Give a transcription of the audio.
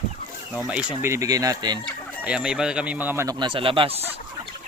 No, mais yung binibigay natin. Ayan, may iba kaming mga manok na sa labas.